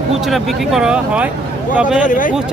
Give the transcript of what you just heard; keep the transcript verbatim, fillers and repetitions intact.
খুচরা বিক্রি করা হয়, তবে খুচরা।